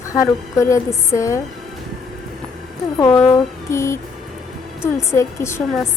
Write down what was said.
ফারুক করে দিচ্ছে। তো কি তুলছে কিছু মাছ।